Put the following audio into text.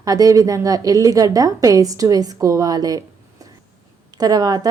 అదేవిధంగా ఎల్లిగడ్డ పేస్ట్ వేసుకోవాలి. తర్వాత.